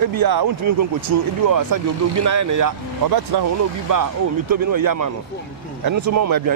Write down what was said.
Ebi a wontumi nkɔ nkɔkyin, ebi wɔ sɛbi obi nan yɛ ne ya, ɔbɛtena ho na obi ba a, oh, metɔ bi na wayi ama no. Ɛno nso ma wɔn aduane.